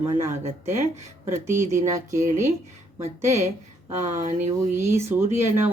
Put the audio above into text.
ಶಮನ ಆಗತ್ತೆ. ಪ್ರತಿದಿನ ಕೇಳಿ. ಮತ್ತು ನೀವು ಈ ಸೂರ್ಯನ.